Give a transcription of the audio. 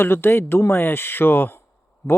Людей думає, що